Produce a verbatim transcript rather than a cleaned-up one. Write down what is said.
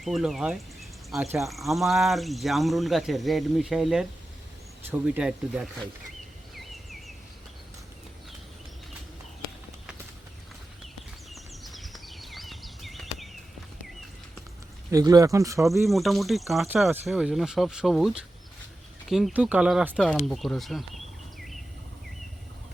ফুল হয়। আচ্ছা, আমার জামরুল গাছের রেড মিসাইলের ছবিটা একটু দেখাই। এগুলো এখন সবই মোটামুটি কাঁচা আছে, ওই জন্য সব সবুজ, কিন্তু কালার আসতে আরম্ভ করেছে।